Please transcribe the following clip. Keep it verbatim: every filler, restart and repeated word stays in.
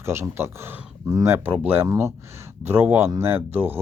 Скажімо так, не проблемно. Дрова не.